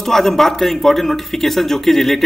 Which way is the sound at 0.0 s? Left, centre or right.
Centre.